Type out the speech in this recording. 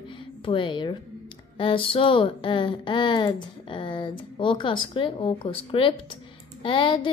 Player. So add OKScript, add.